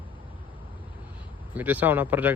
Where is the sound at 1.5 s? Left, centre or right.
Centre.